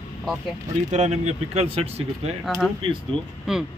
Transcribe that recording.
Okay. ನೋಡಿ, ಈ ತರ ನಿಮಗೆ ಪಿಕಲ್ ಸೆಟ್ ಸಿಗುತ್ತೆ, ಟೂ ಪೀಸ್ದು.